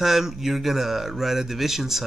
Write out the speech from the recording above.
Time you're gonna write a division sign.